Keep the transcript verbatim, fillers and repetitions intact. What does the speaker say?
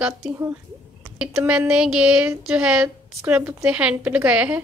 लगाती हूँ। तो मैंने ये जो है स्क्रब अपने हैंड पे लगाया है।